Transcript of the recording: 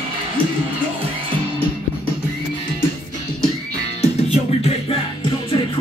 You know. Yo, we pay back. Don't take.